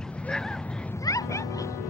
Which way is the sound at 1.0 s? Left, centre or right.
Left.